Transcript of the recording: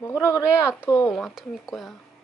먹으라 그래, 아톰. 아톰이 거야.